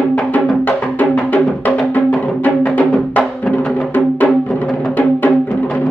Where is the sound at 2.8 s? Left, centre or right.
Left.